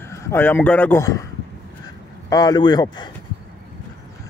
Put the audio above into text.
I am gonna go all the way up.